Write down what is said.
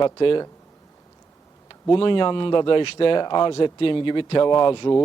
Bunun yanında da işte arz ettiğim gibi tevazu.